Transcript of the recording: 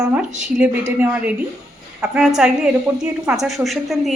আমার শিলে বেটে নেওয়া রেডি। আপনারা চাইলে এর ওপর দিয়ে একটু কাঁচা সর্ষের তেল দিয়ে।